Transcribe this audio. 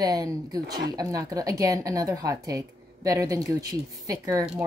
Than Gucci. I'm not gonna, again, another hot take. Better than Gucci, thicker, more.